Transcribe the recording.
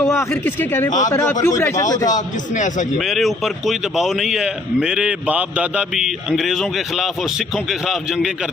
वो आखिर किसके कहने पर होता रहा? आप क्यों प्रेशर में थे? किसने ऐसा किया? मेरे ऊपर कोई दबाव नहीं है। मेरे बाप दादा भी अंग्रेज़ों के खिलाफ और सिखों के खिलाफ जंगें करते।